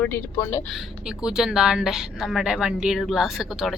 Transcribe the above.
ഇവിടെ ഇരിപ്പുണ്ട്. നിക്കൂച്ചൻ താണ്ടേ നമ്മുടെ വണ്ടിയുടെ ഗ്ലാസ്സൊക്കെ.